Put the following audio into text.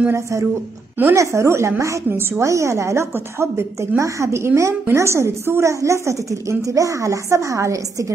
منى فاروق؟ منى فاروق لمحت من شوية لعلاقة حب بتجمعها بإمام، ونشرت صورة لفتت الانتباه على حسابها على الانستجرام.